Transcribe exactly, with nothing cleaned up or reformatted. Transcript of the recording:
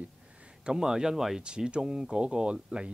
咁啊，因為始終嗰個利。